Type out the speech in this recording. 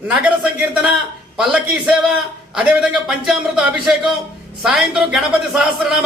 నగర సంకీర్తన, పల్లకీ సేవ, అదేవిధంగా పంచామృత అభిషేకం, సాయంత్రం గణపతి సహస్రనామ.